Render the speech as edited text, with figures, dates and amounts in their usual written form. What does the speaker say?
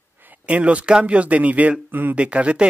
En los cambios de nivel de carretera.